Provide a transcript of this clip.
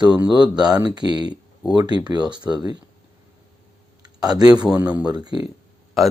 ఉందో దానికి ఓటీపీ వస్తుంది అదే ఫోన్ నెంబర్కి.